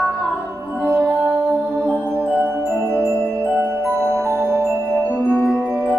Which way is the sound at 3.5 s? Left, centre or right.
Centre.